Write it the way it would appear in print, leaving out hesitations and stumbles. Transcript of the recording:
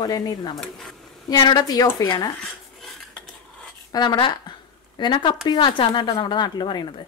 പോലെ തന്നെ ഇരുന്നാൽ മതി. ഞാനിവിടെ തീ ഓഫ് ചെയ്യാണ്. അപ്പോൾ നമ്മുടെ ഇതിനെ കപ്പി കാച്ചാന്നാട്ടോ നമ്മുടെ നാട്ടിൽ പറയണത്.